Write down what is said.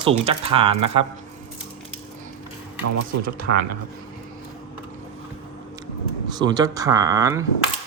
สูงจากฐานนะครับ ลองวัดสูงจากฐานนะครับ สูงจากฐาน